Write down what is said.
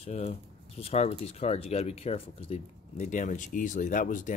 So this was hard with these cards. You got to be careful because they damage easily. That was damaged.